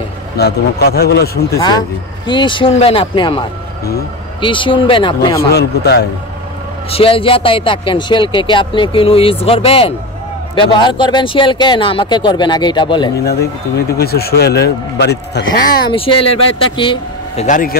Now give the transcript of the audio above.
না, তোমার কথাগুলো শুনতেছি আর কি। কি শুনবেন আপনি আমার? কি শুনবেন আপনি আমার? সোহেল কোথায়? সোহেল যেতাই থাকেন, সোহেলকে কি আপনি কোনো ইউজ করবেন, ব্যবহার করবেন সোহেলকে, না আমাকে করবেন? আগে এটা বলেন। তুমি তো কইছো সোহেলের বাড়িতে থাকো। হ্যাঁ, আমি সোহেলের বাড়িতে থাকি। গাড়ি।